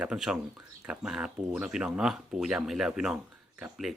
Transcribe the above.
กับทั้งช่องกับมาหาปูเนาะพี่น้องเนาะปูย้ำให้แล้วพี่น้องกับเลข